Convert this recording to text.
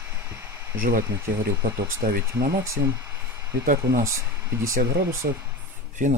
Желательно, как я говорил, поток ставить на максимум. Итак, у нас 50 градусов. Фен.